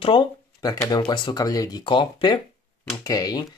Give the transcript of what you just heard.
Perché abbiamo questo cavaliere di coppe, ok?